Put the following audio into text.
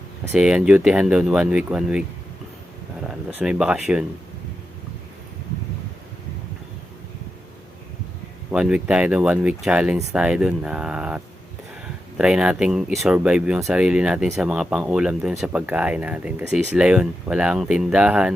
Kasi ang dutyhan doon, 1 week, 1 week. Para, tapos may bakasyon. 1 week tayo doon, 1 week challenge tayo doon na try nating isurvive yung sarili natin sa mga pangulam doon sa pagkain natin. Kasi isla yun, walang tindahan.